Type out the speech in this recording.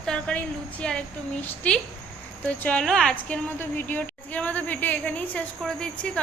তরকারি, লুচি আর একটু মিষ্টি। তো চলো আজকের মতো ভিডিও এখানেই শেষ করে দিচ্ছি।